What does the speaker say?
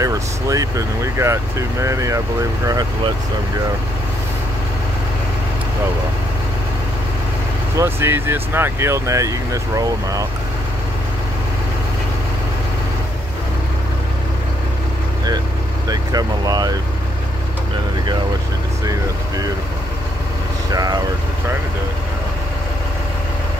They were sleeping and we got too many. I believe we're gonna have to let some go. Oh well. So what's easy, it's not gill net, you can just roll them out. They come alive a minute ago. I wish you'd have seen it. It's beautiful. The showers, we're trying to do it now.